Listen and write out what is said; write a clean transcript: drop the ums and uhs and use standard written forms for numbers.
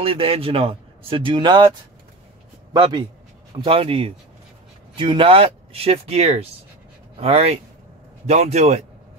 Leave the engine on. So do not, Buppy, I'm talking to you. Do not shift gears. All right? Don't do it.